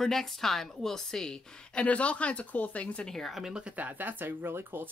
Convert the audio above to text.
For next time, we'll see. And there's all kinds of cool things in here. I mean, look at that. That's a really cool